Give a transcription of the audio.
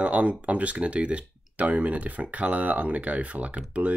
I'm just going to do this dome in a different color. I'm going to go for like a blue.